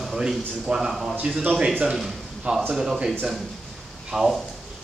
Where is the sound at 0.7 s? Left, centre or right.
Centre.